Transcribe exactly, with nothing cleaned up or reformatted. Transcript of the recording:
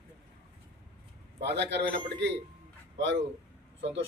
బాధాకరమైనప్పటికీ వారు సంతోష.